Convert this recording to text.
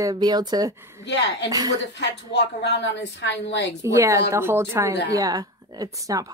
Be able to. Yeah, and he would have had to walk around on his hind legs. What dog would Yeah, the whole time. do that? Yeah, it's not